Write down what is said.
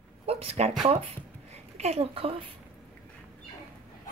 Whoops, got a cough. Got a little cough.